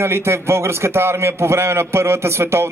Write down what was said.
В българската армия по време на Първата световна.